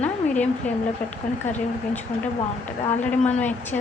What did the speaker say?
Medium ఫ్లేమ్లో పెట్టుకొని curry ఉడికించుకుంటే బాగుంటుంది. ఆల్రెడీ మనం ఎగ్.